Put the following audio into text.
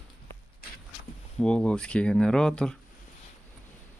Волговський генератор.